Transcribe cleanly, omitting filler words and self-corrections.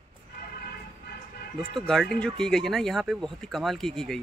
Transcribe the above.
दोस्तों गार्डनिंग जो की गई है ना यहाँ पे बहुत ही कमाल की गई।